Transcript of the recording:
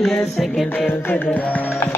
Secrétaire fédéral.